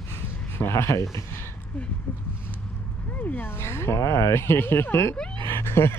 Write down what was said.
Hi. Hello. Hi. Are you hungry?